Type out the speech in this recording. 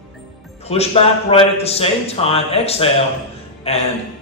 Push back right at the same time, exhale, and